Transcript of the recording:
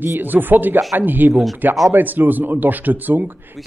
Die sofortige Anhebung der Arbeitslosenunterstützung.